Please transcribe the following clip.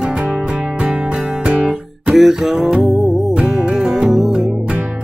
His own.